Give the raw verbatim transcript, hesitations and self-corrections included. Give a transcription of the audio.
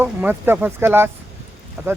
मस्त first class. आता.